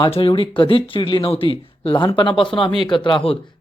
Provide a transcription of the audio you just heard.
माझ्या एवढी कधीच चिडली नव्हती. लहानपणापासून आम्ही एकत्र आहोत.